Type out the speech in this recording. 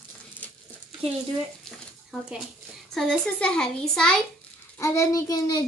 Can you do it? Okay. So this is the heavy side, and then you're gonna